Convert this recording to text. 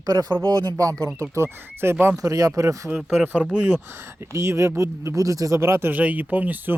Перефарбованим бампером. Тобто цей бампер я перефарбую, і ви будете забирати вже її повністю.